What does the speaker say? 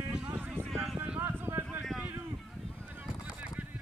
Má co si vezme, má co vezme, v klidu.